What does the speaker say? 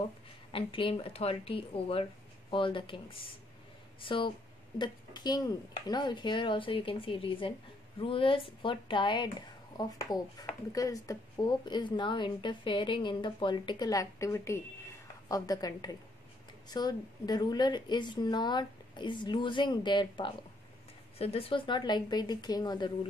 And claimed authority over all the kings. So the king, here also you can see reason. Rulers were tired of Pope because the Pope is now interfering in the political activity of the country. So the ruler is losing their power. So this was not liked by the king or the ruler.